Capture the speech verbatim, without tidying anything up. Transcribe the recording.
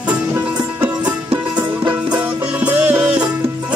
শূন্য দিলে।